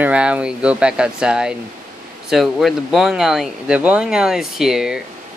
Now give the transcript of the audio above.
Around, we go back outside. So where the bowling alley is here.